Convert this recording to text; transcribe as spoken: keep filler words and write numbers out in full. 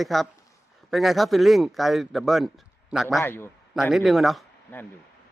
ครับ เป็นไงครับ feeling ไก double หนักไหม ได้อยู่ หนักนิดนึงอะเนาะ แน่นอยู่